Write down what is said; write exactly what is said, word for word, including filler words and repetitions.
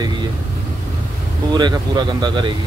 ये पूरे का पूरा गंदा करेगी।